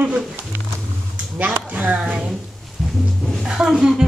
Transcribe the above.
Nap time.